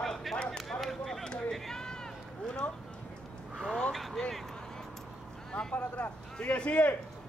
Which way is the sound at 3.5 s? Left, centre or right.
Centre.